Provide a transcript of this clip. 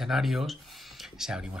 Escenarios. Si abrimos